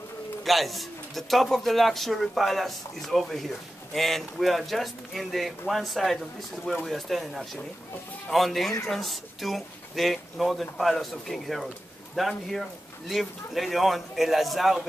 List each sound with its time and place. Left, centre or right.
0.4 s a man's voice: centre